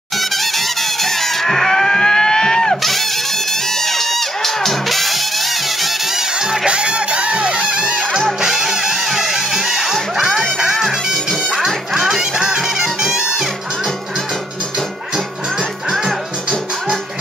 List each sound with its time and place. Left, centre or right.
0.2 s music: centre; by 2.8 s left
2.8 s music: centre
6.1 s music: centre
6.6 s music: right
8.4 s music: centre